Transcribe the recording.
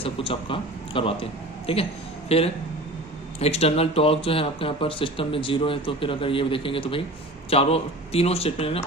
सब कुछ आपका करवाते हैं, ठीक है। फिर एक्सटर्नल टॉर्क जो है आपका यहाँ पर सिस्टम में जीरो है, तो फिर अगर ये देखेंगे तो भाई चारों तीनों स्टेटमेंट।